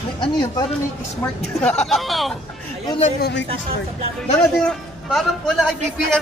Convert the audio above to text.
May, ano yun? Parang may kiss mark. No! Wala mo may kiss mark. Di ba? Parang wala kay BBM.